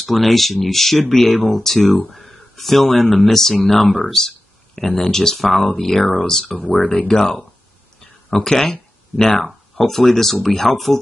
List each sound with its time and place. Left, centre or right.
0.0 s speech: centre
6.7 s speech: left
7.0 s speech: centre